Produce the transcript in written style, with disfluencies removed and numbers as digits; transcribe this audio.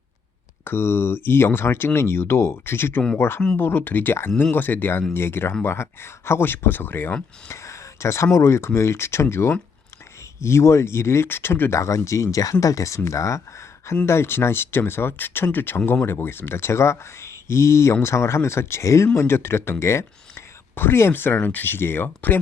이 영상을 찍는 이유도 주식 종목을 함부로 드리지 않는 것에 대한 얘기를 한번 하고 싶어서 그래요. 자, 3월 5일 금요일 추천주, 2월 1일 추천주 나간 지 이제 한 달 됐습니다. 한 달 지난 시점에서 추천주 점검을 해보겠습니다. 제가 이 영상을 하면서 제일 먼저 드렸던 게 프리엠스라는 주식이에요.